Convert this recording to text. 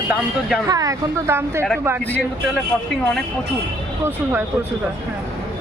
দাম তো জানো। হ্যাঁ, এখন তো দাম তো একটু বাড়ছে। ডিজাইন করতে গেলে কস্টিং অনেক প্রচুর। প্রচুর হয়, প্রচুর হয়, হ্যাঁ।